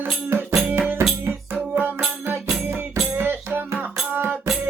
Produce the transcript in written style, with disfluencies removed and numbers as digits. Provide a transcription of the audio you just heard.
ಶ್ರೀ ಸುವಮನಗಿರಿ ದೇಶ.